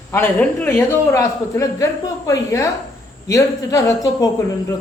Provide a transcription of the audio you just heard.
ஆனால் ரெண்டில் ஏதோ ஒரு ஆஸ்பத்திரியில் கர்ப்பப்பையை எடுத்துட்டா ரத்தப்போக்கு நின்று.